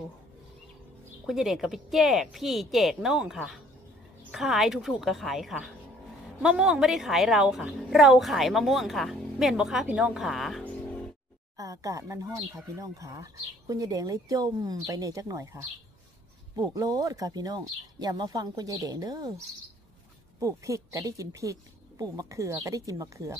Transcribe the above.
คุณยายแดงก็ไปแจกพี่แจกน้องค่ะ ขายถูกๆก็ขายค่ะ มะม่วงไม่ได้ขายเราค่ะ เราขายมะม่วงค่ะ แม่นบ่คะพี่น้องขา อากาศมันร้อนค่ะพี่น้องขา คุณยายแดงเลยจ่มไปแหน่จักหน่อยค่ะ ปลูกโลดค่ะพี่น้อง อย่ามาฟังคุณยายแดงเด้อ ปลูกพริกก็ได้กินพริก ปลูกมะเขือก็ได้กินมะเขือ